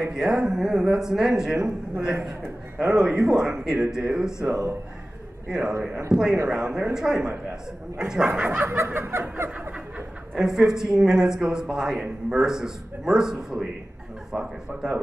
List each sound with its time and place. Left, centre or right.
0.0 s speech: centre
8.4 s snicker: right
8.8 s snicker: right
10.3 s speech: centre